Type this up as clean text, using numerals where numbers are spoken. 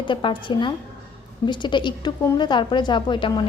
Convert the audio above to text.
যেতে পারছি না। বৃষ্টিটা একটু কমলে তারপরে যাব এটা মনে।